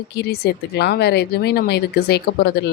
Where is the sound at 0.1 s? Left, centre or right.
Left.